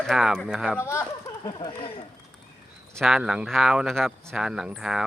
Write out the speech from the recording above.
ข้ามนะครับ ชานหลังเท้านะครับ ชานหลังเท้า